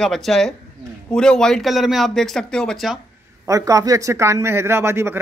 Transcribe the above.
का बच्चा है, पूरे व्हाइट कलर में आप देख सकते हो बच्चा, और काफ़ी अच्छे कान में हैदराबादी बकरा।